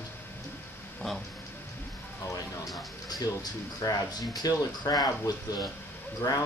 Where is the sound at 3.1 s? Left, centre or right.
Left.